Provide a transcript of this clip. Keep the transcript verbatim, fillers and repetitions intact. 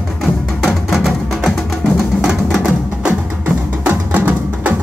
(no speech)